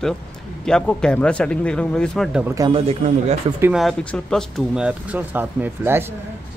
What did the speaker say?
हो कि आपको कैमरा सेटिंग देखने को मिलेगी, इसमें डबल कैमरा देखने को मिलेगा, 50 megapixel plus 2 megapixel, साथ में फ्लैश।